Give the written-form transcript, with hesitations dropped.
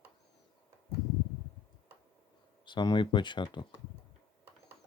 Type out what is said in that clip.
Самий початок.